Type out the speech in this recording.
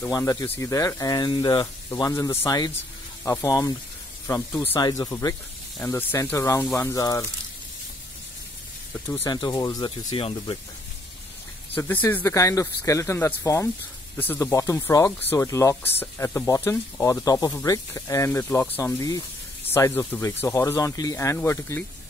The one that you see there, and the ones in the sides are formed from two sides of a brick, and the center round ones are the two center holes that you see on the brick. So this is the kind of skeleton that's formed. This is the bottom frog, so it locks at the bottom or the top of a brick, and it locks on the sides of the brick, so horizontally and vertically.